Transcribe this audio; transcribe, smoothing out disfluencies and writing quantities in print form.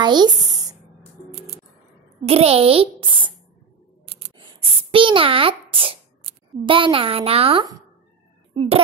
Rice, grapes, spinach, banana.